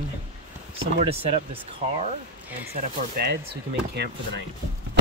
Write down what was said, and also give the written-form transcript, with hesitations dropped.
Somewhere to set up this car and set up our bed so we can make camp for the night.